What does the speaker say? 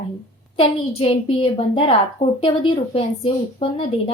त्यांनी JNPA बंदरात कोट्यवधी रुपयांचे उत्पन्न देणारे.